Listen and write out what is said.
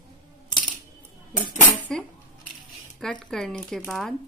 इस तरह से कट करने के बाद।